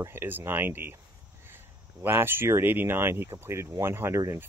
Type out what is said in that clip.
Is 90. Last year at 89, he completed 100.